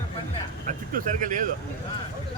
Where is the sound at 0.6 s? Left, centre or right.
Right.